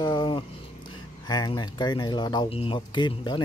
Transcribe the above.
hàng này, cây này là đồng hợp kim để.